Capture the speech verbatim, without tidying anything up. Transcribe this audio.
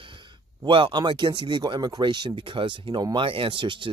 Well, I'm against illegal immigration because, you know, my ancestors